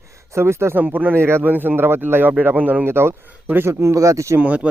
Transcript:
सविस्तर संपूर्ण निर्यात बंदी संदर्भातील लाईव्ह अपडेट आपण जाणून घेत आहोत. व्हिडिओ शेवटून बघा, अतिशय महत्त्वाचं.